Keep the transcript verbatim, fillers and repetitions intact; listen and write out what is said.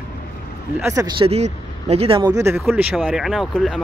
للأسف الشديد نجدها موجودة في كل شوارعنا وكل.